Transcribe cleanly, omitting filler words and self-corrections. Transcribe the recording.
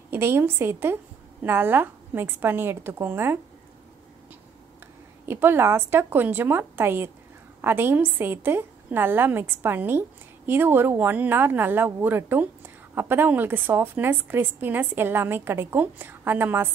இதையும் சேர்த்து நல்லா மிக்ஸ் பண்ணி எடுத்துக்கோங்க. இப்போ லாஸ்ட்டாக கொஞ்சமாக தயிர் அதையும் சேர்த்து நல்லா மிக்ஸ் பண்ணி இது ஒரு 1 hour நல்லா ஊறட்டும். அப்போ தான் உங்களுக்கு சாஃப்ட்னஸ், கிறிஸ்பினஸ் எல்லாமே கிடைக்கும். அந்த